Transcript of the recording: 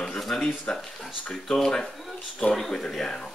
Un giornalista, scrittore, storico italiano.